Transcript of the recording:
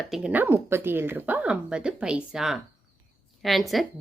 பார்த்தீங்கன்னா 37 ரூபாய் 50 பைசா. ஆன்சர்.